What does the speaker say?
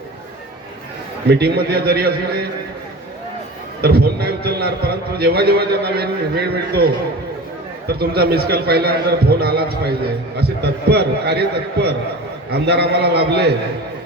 मीटिंगमध्ये जरी असले तर फोन नाही उचलणार, परंतु जेव्हा जेव्हा त्यांना वेळ वेळ मिळतो तर तुमचा मिस कॉल पाहिल्यानंतर फोन आलाच पाहिजे. असे तत्पर, कार्यतत्पर आमदार आम्हाला लाभले.